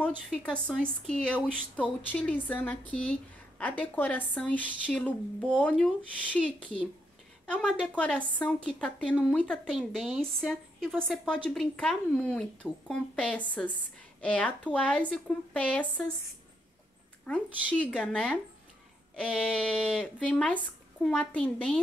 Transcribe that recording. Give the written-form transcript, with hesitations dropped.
Modificações que eu estou utilizando aqui, a decoração estilo Boho Chic. É uma decoração que tá tendo muita tendência e você pode brincar muito com peças atuais e com peças antigas, né? Vem mais com a tendência.